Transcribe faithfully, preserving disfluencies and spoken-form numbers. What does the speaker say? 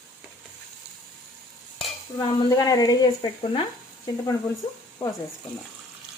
ఇప్పుడు మనం ముందుగానే రెడీ చేసి పెట్టుకున్న చింతపండు పులుసు పోసేసుకుందాం.